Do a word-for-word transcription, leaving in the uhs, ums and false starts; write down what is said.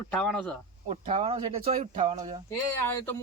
ઉઠાવવાનો છે. ઉઠાવવાનો છે એટલે ચોય ઉઠાવવાનો છે? એ આ તો.